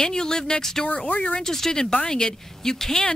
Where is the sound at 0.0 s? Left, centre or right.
Centre.